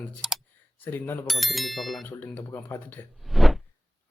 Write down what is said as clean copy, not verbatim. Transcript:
இருந்துச்சு. சரி, இந்தாண்ட பக்கம் திரும்பி பார்க்கலான்னு சொல்லிட்டு இந்த பக்கம் பார்த்துட்டு.